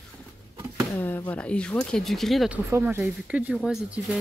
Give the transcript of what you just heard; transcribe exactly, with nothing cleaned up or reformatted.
Euh, voilà, et je vois qu'il y a du gris. L'autre fois, moi j'avais vu que du rose et du beige.